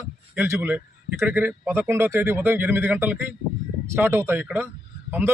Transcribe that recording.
ఎలిజిబులే. ఇక్కడికి 11వ తేదీ ఉదయం 8 గంటలకి స్టార్ట్ అవుతాయి. ఇక్కడ అందరూ.